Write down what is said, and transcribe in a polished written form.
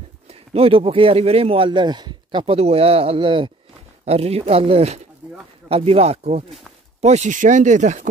Noi dopo che arriveremo al K2, al bivacco, poi si scende.